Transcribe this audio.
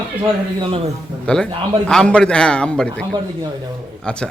তাহলে আমবাড়িতে, হ্যাঁ আমবাড়িতে। আচ্ছা।